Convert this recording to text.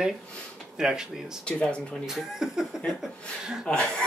It actually is. 2022. Yeah.